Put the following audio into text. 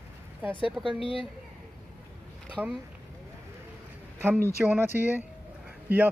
ऐसे पकड़नी है, थम नीचे होना चाहिए या।